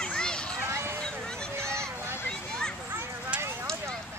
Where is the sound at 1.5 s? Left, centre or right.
Centre.